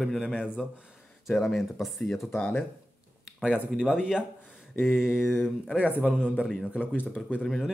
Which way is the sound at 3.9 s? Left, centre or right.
Centre.